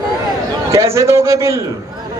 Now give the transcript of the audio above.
कैसे दोगे बिल?